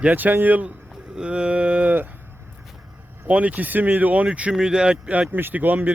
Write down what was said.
Geçen yıl 12'si miydi 13'ü müydü ekmiştik, 11.